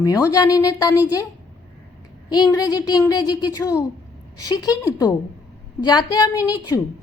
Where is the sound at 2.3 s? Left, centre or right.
Centre.